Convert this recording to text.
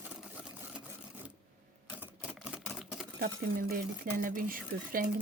Rabbimin verdiklerine bin şükür. Rengini